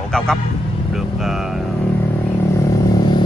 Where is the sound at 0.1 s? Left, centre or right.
Centre.